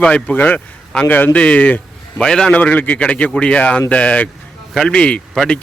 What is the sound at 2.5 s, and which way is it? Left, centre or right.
A man's voice, left.